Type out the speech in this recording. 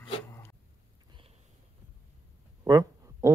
Well,